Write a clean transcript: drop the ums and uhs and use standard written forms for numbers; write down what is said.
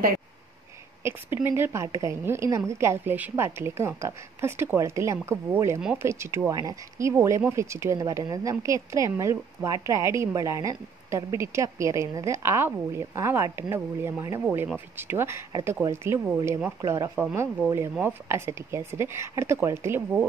Experimental part കഴിഞ്ഞു. ഇനി നമുക്ക് കാൽക്കുലേഷൻ പാർട്ടിലേക്ക് നോക്കാം. ഫസ്റ്റ് കോളത്തിൽ നമുക്ക് volume of H2 ആണ്. ഈ volume of H2 എന്ന് പറയുന്നത് നമുക്ക് എത്ര ml water add ചെയ്യുമ്പോഴാണ് ടർബിഡിറ്റി അപ്പിയർ ചെയ്യുന്നത്, ആ വോളിയം, ആ വാട്ടറിന്റെ വോളിയമാണ് volume of H2. അടുത്ത കോളത്തിൽ volume of chloroform, volume of acetic acid. അടുത്ത കോളത്തിൽ